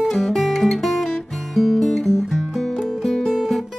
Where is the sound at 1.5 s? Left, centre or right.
Centre.